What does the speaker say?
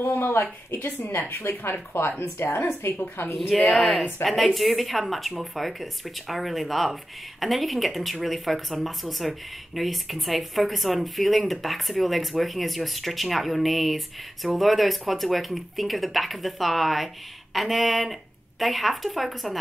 Like, it just naturally kind of quietens down as people come into their own space. And they do become much more focused, which I really love. And then you can get them to really focus on muscles. So, you know, you can say, focus on feeling the backs of your legs working as you're stretching out your knees. So although those quads are working, think of the back of the thigh. And then they have to focus on that.